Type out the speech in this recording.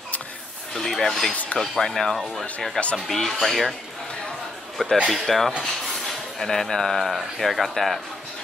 I believe everything's cooked right now. Oh, I see I got some beef right here. Put that beef down. And then here I got that.